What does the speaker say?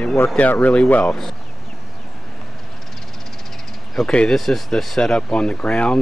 It worked out really well. Okay, this is the setup on the ground.